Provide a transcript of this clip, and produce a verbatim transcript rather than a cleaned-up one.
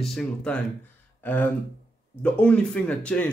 Single time. And the only thing that changed.